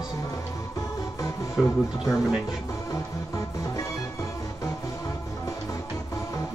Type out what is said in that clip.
You're filled with determination.